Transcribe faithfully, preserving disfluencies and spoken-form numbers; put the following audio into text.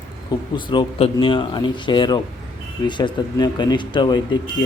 फुफ्फुस रोगतज्ञ आणि क्षयरोग विशेषज्ञ, कनिष्ठ वैद्यकीय.